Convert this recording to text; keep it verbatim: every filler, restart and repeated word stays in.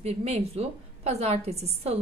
Bir mevzu pazartesi, salı.